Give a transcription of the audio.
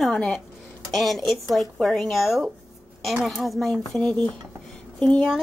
On it, and it's like wearing out, and it has my infinity thingy on it.